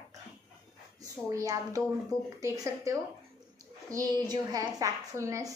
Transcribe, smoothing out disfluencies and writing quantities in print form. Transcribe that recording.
सो ये आप दो बुक देख सकते हो। ये जो है फैक्टफुलनेस।